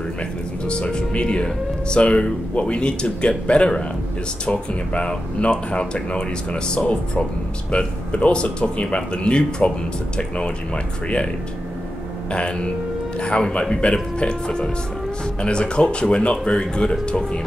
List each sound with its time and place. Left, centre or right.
0.7 s speech: centre
12.3 s speech: left